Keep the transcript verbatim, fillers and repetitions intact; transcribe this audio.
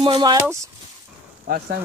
More miles. Last time.